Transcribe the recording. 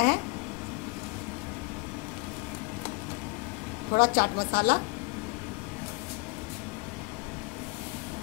है, थोड़ा चाट मसाला।